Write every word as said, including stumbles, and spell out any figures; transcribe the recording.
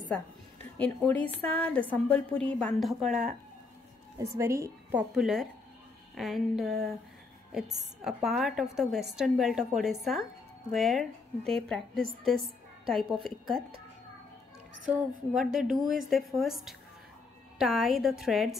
In Odisha, the Sambalpuri Bandhakala is very popular, and uh, it's a part of the western belt of Odisha where they practice this type of ikat. So what they do is they first tie the threads.